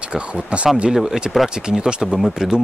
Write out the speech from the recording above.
Вот на самом деле эти практики не то чтобы мы придумали.